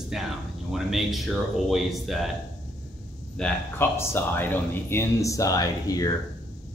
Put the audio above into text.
Down. And you want to make sure always that that cup side on the inside here.